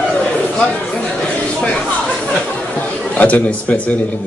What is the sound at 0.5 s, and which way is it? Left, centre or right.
Chatter, centre.